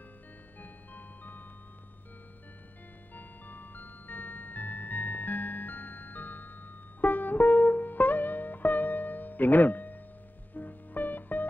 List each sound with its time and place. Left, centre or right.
0.6 s music: left
3.2 s music: left